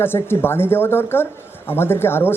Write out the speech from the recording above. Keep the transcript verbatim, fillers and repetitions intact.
কাছে একটি বাণী দেওয়া দরকার, আমাদেরকে আরও।